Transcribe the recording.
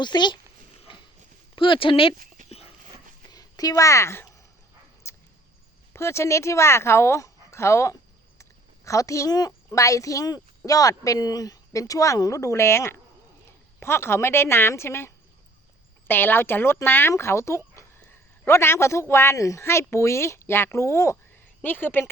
สิ พืชชนิด ที่ว่า พืชชนิดที่ว่าเขาทิ้งใบทิ้งยอดเป็นช่วงฤดูแล้งอ่ะ เพราะเขาไม่ได้น้ำใช่ไหม แต่เราจะรดน้ำเขาทุกวันให้ปุ๋ยอยากรู้ นี่คือเป็น